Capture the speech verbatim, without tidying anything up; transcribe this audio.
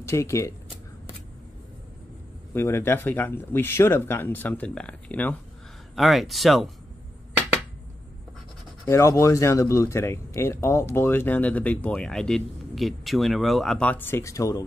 Ticket, we would have definitely gotten, we should have gotten something back, you know? All right, so it all boils down to blue today. It all boils down to the big boy. I did get two in a row. I bought six total.